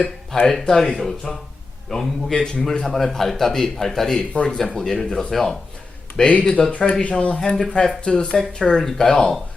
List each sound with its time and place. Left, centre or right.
0.3 s a man's voice: centre
2.3 s speech: centre
2.6 s a man's voice: centre
6.1 s a man's voice: left; by 9.4 s centre